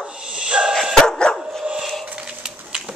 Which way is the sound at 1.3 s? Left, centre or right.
Left.